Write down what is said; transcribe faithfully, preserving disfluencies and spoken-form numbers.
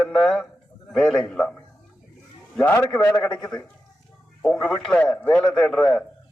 என்ன? வேலை இல்லாம. யாருக்கு வேலை கிடைக்குது? உங்க வீட்டுல வேலை தேடுற.